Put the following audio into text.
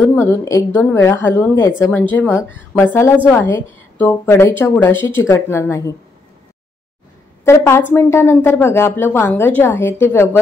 मधून 1-2 वेळा हलवून घ्यायचं, म्हणजे मग मसाला जो आहे तो कढईच्या बुडाशी चिकटणार नाही. तर 5 मिनिटांनंतर बघा आपलं वांगं जे आहे ते व्यवस्थित.